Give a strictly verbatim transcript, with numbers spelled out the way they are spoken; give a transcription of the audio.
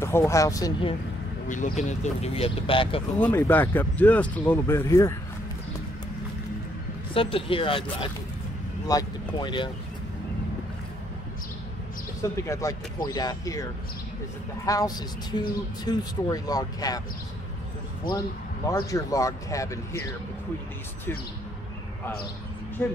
The whole house in here? Are we looking at the, do we have to back up a little? Let me back up just a little bit here. Something here I'd, I'd like to point out. Something I'd like to point out here is that the house is two two-story log cabins. There's one larger log cabin here between these two uh, chimneys.